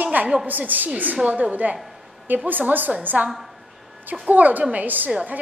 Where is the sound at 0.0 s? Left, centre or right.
Right.